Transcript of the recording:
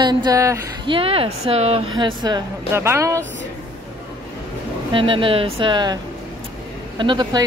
And yeah, so there's the Banos, and then there's another place.